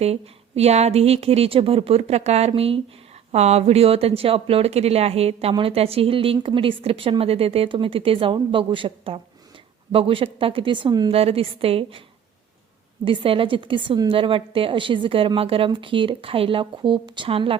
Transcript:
याआधीही खिरीचे भरपूर प्रकार मी व्हिडिओ त्यांचे अपलोड केलेले आहेत, त्यामुळे त्याचीही लिंक मी डिस्क्रिप्शनमध्ये देते, तुम्ही तिथे जाऊन बघू शकता. बघू शकता किती सुंदर दिसते. दिसायला जितकी सुंदर वाटते अशीच गरमागरम खीर खायला खूप छान लागते.